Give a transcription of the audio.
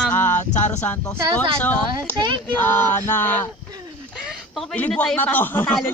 Charo Santos Charo Conso. Santos. Thank you. Na Baka pwede na tayo ilibwak na to. Matalo.